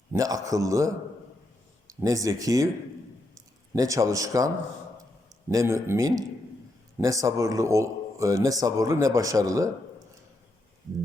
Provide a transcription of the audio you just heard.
Ne akıllı, ne zeki, ne çalışkan, ne mümin, ne sabırlı, ne başarılı.